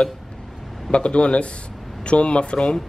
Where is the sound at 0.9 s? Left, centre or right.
Left.